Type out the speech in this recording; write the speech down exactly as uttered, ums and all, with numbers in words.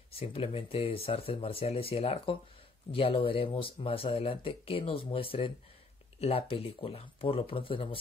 Simplemente es artes marciales y el arco. Ya lo veremos más adelante que nos muestren la película. Por lo pronto tenemos.